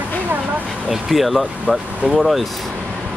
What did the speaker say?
And pee a lot, but overall it's